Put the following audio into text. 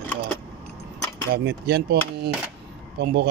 Ito. Gamit. Yan po ang pambukas.